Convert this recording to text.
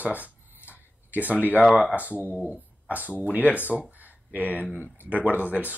Que son ligadas a su universo, en Recuerdos del